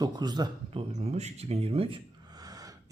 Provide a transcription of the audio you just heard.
9'da duyurulmuş 2023.